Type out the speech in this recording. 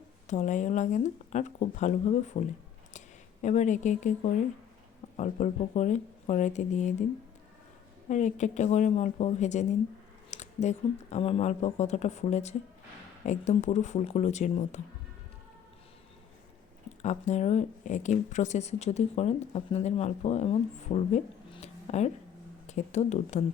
তলায়ও লাগে না আর খুব ভালোভাবে ফুলে। এবার একে একে করে অল্প অল্প করে কড়াইতে দিয়ে দিন আর একটা একটা করে মালপোয়া ভেজে নিন। দেখুন আমার মালপোয়া কতটা ফুলেছে, একদম পুরো ফুলকো লুচির মতো। আপনারাও একই প্রসেসে যদি করেন আপনাদের মালপোয়া এমন ফুলবে আর খেতেও দুর্দান্ত।